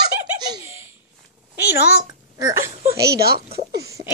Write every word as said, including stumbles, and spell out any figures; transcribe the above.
Hey, Doc. Or Hey, Doc.